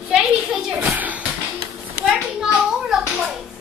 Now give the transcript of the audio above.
Because you're swerving all over the place.